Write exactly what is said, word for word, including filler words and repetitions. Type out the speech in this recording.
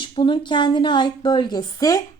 Bunun kendine ait bölgesi.